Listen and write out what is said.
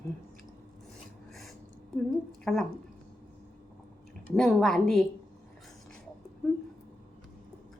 กะหล่ำนึ่งหวานดี